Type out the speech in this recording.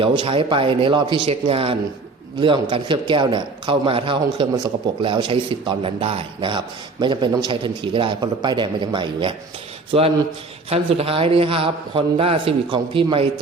ดี๋ยวใช้ไปในรอบที่เช็คงานเรื่องของการเคลือบแก้วเนี่ยเข้ามาถ้าห้องเครื่องมันสกปรกแล้วใช้สิทธิ์ตอนนั้นได้นะครับ ไม่จำเป็นต้องใช้ทันทีก็ได้เพราะรถป้ายแดงมันยังใหม่อยู่ไง ส่วนคันสุดท้ายนี่ครับ Honda Civic ของพี่ไม